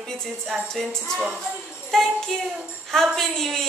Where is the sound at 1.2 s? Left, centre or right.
Centre.